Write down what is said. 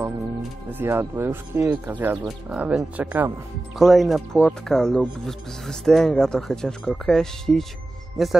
Mi zjadły, już kilka zjadły, a więc czekamy. Kolejna płotka lub wzdręga, trochę ciężko określić. Niestety.